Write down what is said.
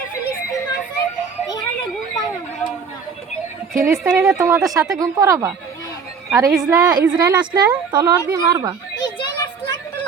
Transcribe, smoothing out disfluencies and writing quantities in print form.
ফিলিস্তিন আছে, এখানে ঘুম পাড়াবো আমরা। ফিলিস্তিনিদের তোমাদের সাথে ঘুম পড়াবা? হ্যাঁ। আর ইসরায়েল আসলে তলোয়ার দিয়ে মারবা? ইসরায়েল আসলে।